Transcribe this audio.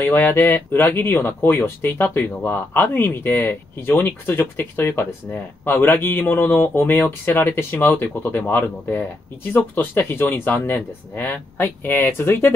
岩屋で裏切るような行為をしていたというのは、ある意味で非常に屈辱的というかですね、裏切り者の汚名を着せられてしまうということでもあるので、一族としては非常に残念ですね。はい、続いて。